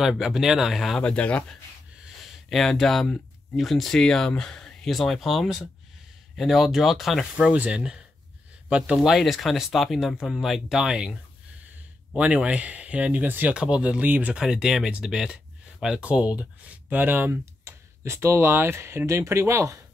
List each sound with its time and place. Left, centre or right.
0.2 s speech: centre
1.0 s speech: left
2.2 s speech: centre
7.5 s speech: right
9.1 s speech: centre
12.2 s speech: right
13.6 s speech: right
14.3 s speech: centre
17.0 s speech: right
17.6 s speech: right